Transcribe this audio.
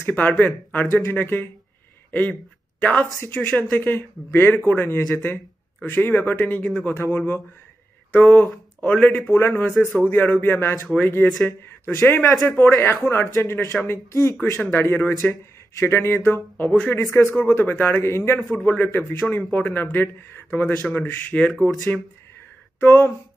কি পারবেন আর্জেন্টিনাকে এই টাফ সিচুয়েশান থেকে বের করে নিয়ে যেতে? তো সেই ব্যাপারটা নিয়ে কিন্তু কথা বলবো। তো already Poland versus Saudi Arabia match হয়ে গিয়েছে। তো সেই ম্যাচের পরে এখন আর্জেন্টিনার সামনে কী ইকুয়েশন দাঁড়িয়ে রয়েছে সেটা নিয়ে তো অবশ্যই ডিসকাস করবো। তবে তার আগে ইন্ডিয়ান ফুটবলের একটা ভীষণ ইম্পর্টেন্ট আপডেট তোমাদের সঙ্গে শেয়ার করছি। তো।